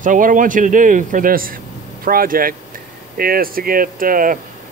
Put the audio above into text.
So what I want you to do for this project is to get